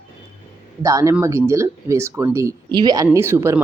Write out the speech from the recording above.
దానిమ్మ గింజలు వేసుకోండి. ఇవి అన్నీ సూపర్.